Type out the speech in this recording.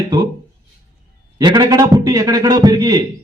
ఎక్కడెక్కడ పుట్టి ఎక్కడెక్కడో పెరిగి.